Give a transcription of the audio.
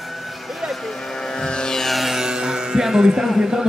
Ampliando distancia, entrando.